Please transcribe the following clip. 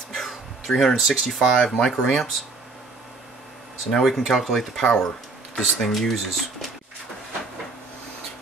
365 microamps. So now we can calculate the power this thing uses.